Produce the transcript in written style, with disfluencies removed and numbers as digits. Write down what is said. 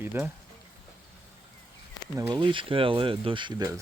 Йде. Невеличке, але дощ іде.